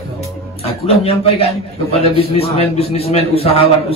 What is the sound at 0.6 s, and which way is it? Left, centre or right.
A man's voice, left.